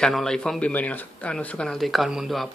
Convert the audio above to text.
Hola iPhone, bienvenidos a nuestro canal dedicado al mundo Apple.